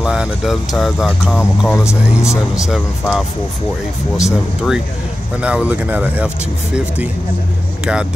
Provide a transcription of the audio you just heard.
Online at dubsandtires.com or call us at 877-544-8473. Right now we're looking at a F-250. Got